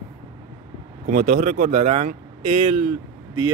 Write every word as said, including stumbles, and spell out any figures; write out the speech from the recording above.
Como todos recordarán, el día